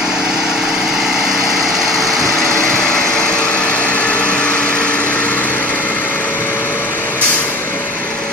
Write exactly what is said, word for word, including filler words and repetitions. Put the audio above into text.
(no speech)